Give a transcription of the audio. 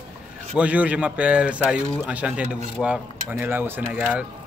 Bonjour, je m'appelle Sayou, enchanté de vous voir. On est là au Sénégal.